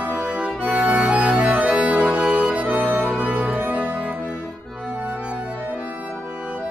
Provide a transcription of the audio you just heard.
(no speech)